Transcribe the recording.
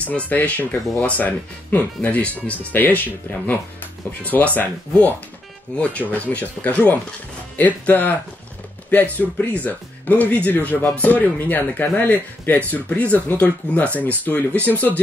С настоящими как бы волосами. Ну, надеюсь, не с настоящими прям, но, в общем, с волосами. Во! Вот что возьму, сейчас покажу вам. Это 5 сюрпризов. Ну, вы видели уже в обзоре у меня на канале 5 сюрпризов, но только у нас они стоили 800.